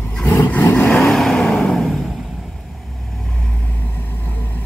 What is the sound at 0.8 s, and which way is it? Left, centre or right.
Vehicle, centre.